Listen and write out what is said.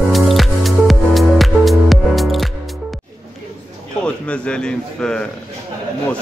خوت مازالين في.